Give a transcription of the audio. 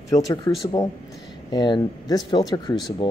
Filter crucible, and this filter crucible